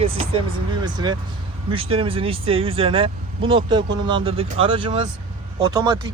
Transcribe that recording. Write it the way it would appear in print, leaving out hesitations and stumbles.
Sistemimizin düğmesini müşterimizin isteği üzerine bu noktaya konumlandırdık. Aracımız otomatik.